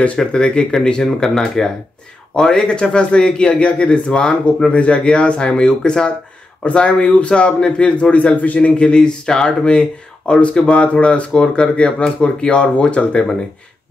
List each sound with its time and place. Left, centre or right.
0.3 s a man's voice: left
1.0 s a man's voice: centre
4.7 s a man's voice: left
6.6 s a man's voice: left
8.5 s a man's voice: left
9.7 s a man's voice: left